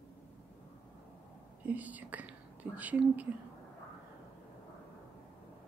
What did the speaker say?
Пестик, тычинки.